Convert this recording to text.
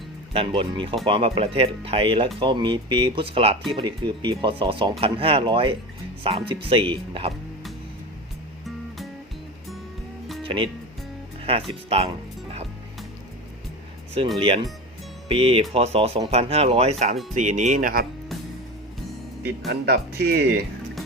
ด้านบนมีข้อความว่าประเทศไทยและก็มีปีพุทธศักราชที่ผลิตคือปีพศ 2534 นะครับ ชนิด 50 สตางค์นะครับ ซึ่งเหรียญปีพศ 2534 นี้นะครับ ติดอันดับที่